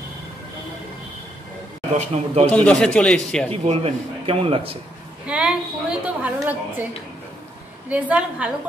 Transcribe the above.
10 নম্বর, প্রথম 10-এ চলে এসেছে। কি বলবেন, কেমন লাগছে? হ্যাঁ, খুবই তো ভালো লাগছে, রেজাল্ট ভালো।